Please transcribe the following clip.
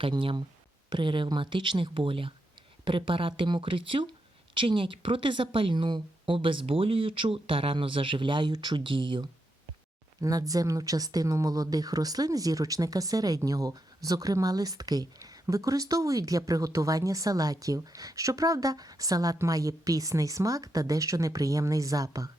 При ревматичних болях. Препарати мокрецю чинять протизапальну, обезболюючу та ранозаживляючу дію. Надземну частину молодих рослин зірочника середнього, зокрема листки, використовують для приготування салатів. Щоправда, салат має пісний смак та дещо неприємний запах.